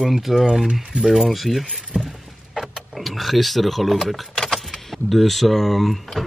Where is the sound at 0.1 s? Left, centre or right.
Centre.